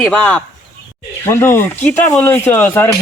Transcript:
বাপ। বন্ধু, কিতা বলইছস আর?